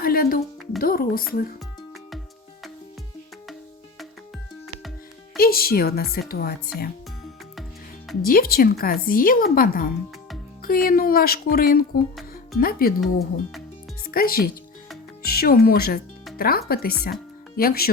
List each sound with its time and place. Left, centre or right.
0.0 s music: left
0.8 s speech: left
5.4 s speech: left
8.2 s speech: left
14.1 s speech: left